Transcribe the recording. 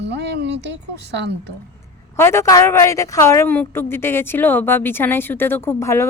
এমনিতেই খুব শান্ত। হয়তো কারোর বাড়িতে খাবারের মুখ টুক দিতে গেছিলো, বা বিছানায় শুতে তো খুব ভালো।